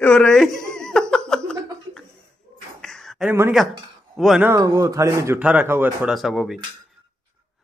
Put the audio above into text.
अरे मोनिका, वो है ना, वो थाली में जूठा रखा हुआ है थोड़ा सा, वो भी।